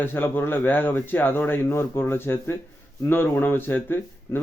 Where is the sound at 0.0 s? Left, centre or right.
Left.